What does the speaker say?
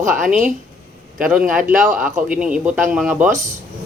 Ani karon nga adlaw ako gining ibutang, mga boss.